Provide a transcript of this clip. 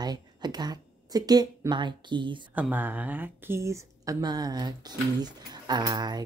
I got to get my keys, my keys, my keys. I